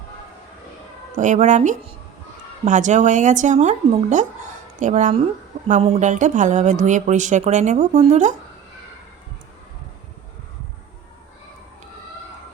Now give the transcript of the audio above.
তো এবার আমি ভাজা হয়ে গেছে আমার মুগ ডাল। তো এবার আমি মুগ ডালটা ভালোভাবে ধুয়ে পরিষ্কার করে নেব বন্ধুরা।